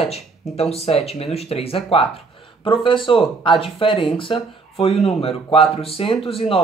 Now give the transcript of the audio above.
Então, 7 menos 3 é 4. Professor, a diferença foi o número 490.